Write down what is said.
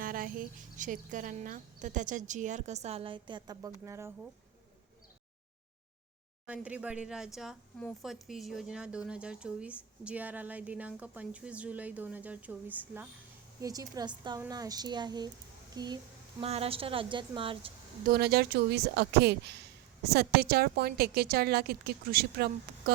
आहे शेतकऱ्यांना. तर त्याचा GR कसा आला आहे ते आता बघणार आहोत. मंत्री बळीराजा मोफत वीज योजना 2024 GR आला आहे दिनांक 25 जुलै 2024ला. याची प्रस्तावना अशी आहे की महाराष्ट्र राज्यात मार्च 2024 अखेर 47.41 लाख इतके कृषी पंप.